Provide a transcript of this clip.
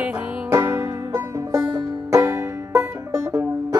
(no speech)